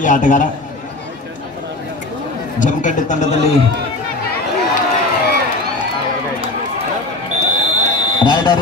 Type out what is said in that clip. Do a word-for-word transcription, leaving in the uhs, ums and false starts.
ಆಟಗಾರ ಜಮಖಂಡಿ ತಂಡದಲ್ಲಿ ರೈಡರ್.